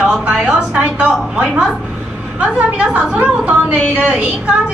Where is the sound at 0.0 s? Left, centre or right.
Centre.